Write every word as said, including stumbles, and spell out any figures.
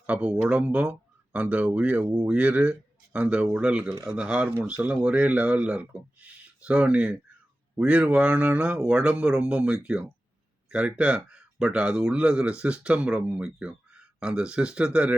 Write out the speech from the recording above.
அப்போ உடம்பும் அந்த உயிர் உயிர் அந்த உடல்கள், அந்த ஹார்மோன்ஸ் எல்லாம் ஒரே லெவலில் இருக்கும். ஸோ நீ உயிர் வாழணும்னா உடம்பு ரொம்ப முக்கியம், கரெக்டாக? பட் அது உள்ளே இருக்கிற சிஸ்டம் ரொம்ப முக்கியம். அந்த சிஸ்டத்தை.